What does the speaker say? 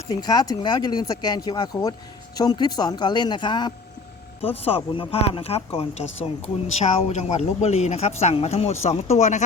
สินค้าถึงแล้วอย่าลืมสแกน QR code ชมคลิปสอนก่อนเล่นนะครับ ทดสอบคุณภาพนะครับ ก่อนจัดส่งคุณชาวจังหวัดลพบุรีนะครับ สั่งมาทั้งหมด 2 ตัวนะครับ